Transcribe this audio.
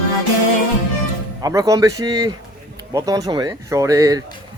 আমরা কম বেশি বর্তমান সময়ে শহরের